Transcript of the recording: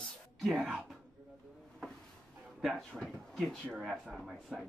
Get up. That's right. Get your ass out of my sight.